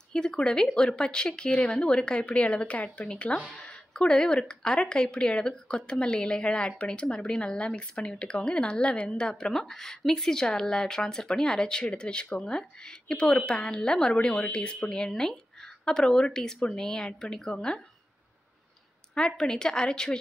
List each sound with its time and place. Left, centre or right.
0.1 s speech: centre
19.1 s speech: centre